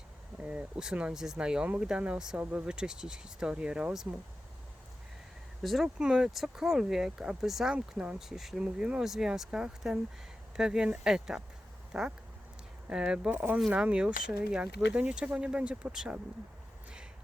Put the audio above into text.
Usunąć ze znajomych dane osoby, wyczyścić historię rozmów. Zróbmy cokolwiek, aby zamknąć, jeśli mówimy o związkach, ten pewien etap, tak? Bo on nam już jakby do niczego nie będzie potrzebny.